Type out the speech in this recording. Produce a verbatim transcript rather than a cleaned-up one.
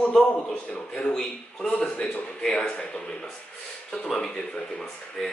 道具としての手ぬぐい、これをですね、ちょっと提案したいと思います。ちょっとまあ見ていただけますかね。